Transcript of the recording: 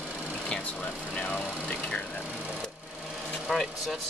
Cancel that for now. I'll take care of that in a little bit. Alright, so that's